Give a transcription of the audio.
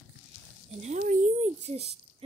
And how are you exist?